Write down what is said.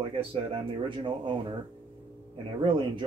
Like I said, I'm the original owner, and I really enjoy.